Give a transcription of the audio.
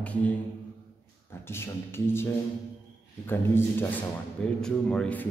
Partitioned kitchen. You can use it as a one bedroom, or if you